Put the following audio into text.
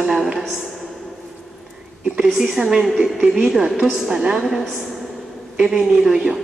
Palabras. Y precisamente debido a tus palabras he venido yo.